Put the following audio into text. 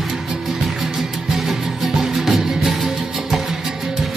(no speech)